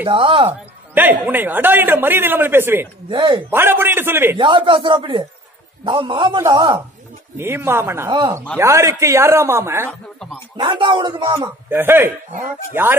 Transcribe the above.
டேய், உன்னை அடா என்று மரியாதை இல்லாமல் பேசுவேன். வாடா போடி என்று சொல்லுவேன். யார் பேசுற அப்படி? நான் மாமன்டா. நீ மாமனா? யாருக்கு யாரா மாமன்? நான் தான் உனக்கு மாமா. டேய், யார்?